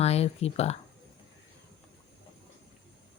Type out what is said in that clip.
মায়ের কৃপা।